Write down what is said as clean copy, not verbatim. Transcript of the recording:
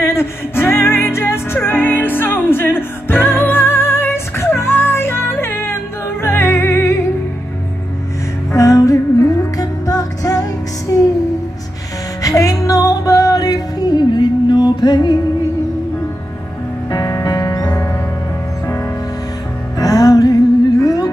Jerry just train songs and blue eyes crying in the rain. Out in Luckenbach, Texas, ain't nobody feeling no pain. Out in